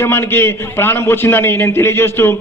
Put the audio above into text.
ఉద్యమానికి ప్రాణం పోసిందని నేను తెలియజేస్తూ.